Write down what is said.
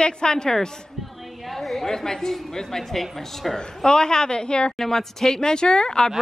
Six hunters. Where's my tape measure? Oh, I have it here. And wants a tape measure.